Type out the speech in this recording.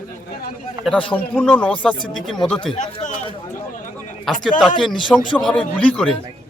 এটা সম্পূর্ণ নওশাদ সিদ্দিকীর মদতে আজকে তাকে নৃশংসভাবে গুলি করে।